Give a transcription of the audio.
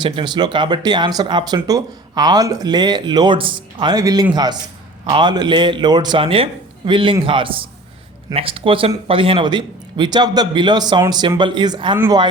సెంటెన్స్లో. కాబట్టి answer option 2, all lay loads on a willing horse. All lay loads on a willing horse. Next question 15వది, which of the below sound symbol is.